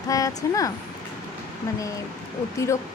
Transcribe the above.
কথায় আছে না, মানে অতিরিক্ত।